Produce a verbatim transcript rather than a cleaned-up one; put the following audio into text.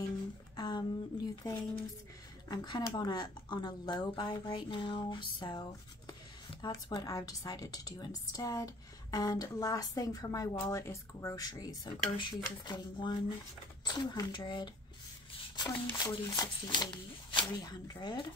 Um, new things. I'm kind of on a on a low buy right now, so that's what I've decided to do instead. And last thing for my wallet is groceries. So groceries is getting one, two hundred, twenty, forty, sixty, eighty, three hundred.